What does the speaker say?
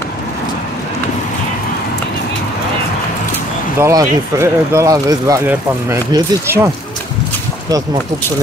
Dolaze dva lijepa medvjedića. To smo kupili.